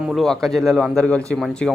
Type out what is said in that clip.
అక్క చెల్లెలు అందరు కలిసి మంచిగా.